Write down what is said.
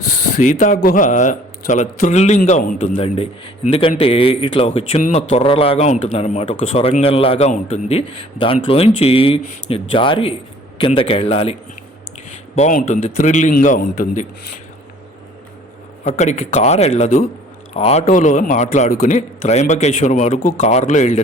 సీతాగుహ చాలా థ్రిల్లింగ్గా ఉంటుందండి. ఎందుకంటే ఇట్లా ఒక చిన్న తొర్రలాగా ఉంటుందన్నమాట, ఒక సొరంగంలాగా ఉంటుంది. దాంట్లోంచి జారి కిందకి వెళ్ళాలి. బాగుంటుంది, థ్రిల్లింగ్గా ఉంటుంది. అక్కడికి కారు వెళ్ళదు, ఆటోలో మాట్లాడుకుని త్రయంబకేశ్వరం వరకు కారులో.